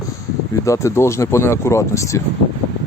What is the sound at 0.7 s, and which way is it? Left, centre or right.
Speech, centre.